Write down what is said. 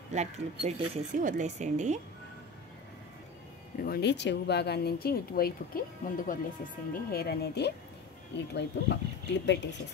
ఇలా క్లిప్ పెట్టేసేసి వదిలేసేయండి. ఇదిగోండి, చెవు భాగాన్ని నుంచి ఇటువైపుకి ముందుకు వదిలేసేసేయండి. హెయిర్ అనేది ఇటువైపు క్లిప్ పెట్టేసేసి.